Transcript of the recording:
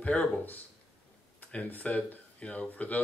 Parables and said, you know, for those